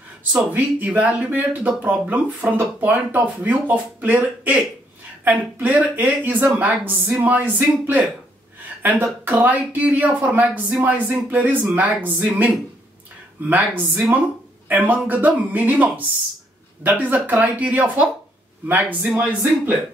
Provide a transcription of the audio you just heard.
So we evaluate the problem from the point of view of player A, and player A is a maximizing player, and the criteria for maximizing player is maximin, maximum among the minimums. That is the criteria for maximizing player.